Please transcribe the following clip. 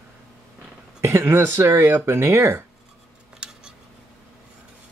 In this area up in here.